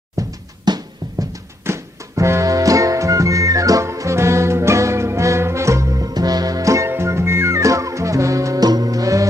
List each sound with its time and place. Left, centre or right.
0.7 s music: right
1.7 s music: right